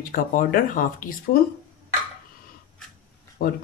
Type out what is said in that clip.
का powder half teaspoon और।